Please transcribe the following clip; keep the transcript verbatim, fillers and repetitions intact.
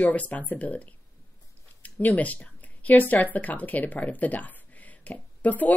Your responsibility. New Mishnah. Here starts the complicated part of the daf. Okay. Before